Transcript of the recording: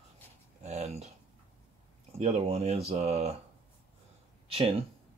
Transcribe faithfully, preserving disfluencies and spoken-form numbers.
And the other one is uh, Chin.